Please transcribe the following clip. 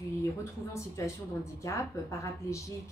Retrouvée en situation de handicap, paraplégique.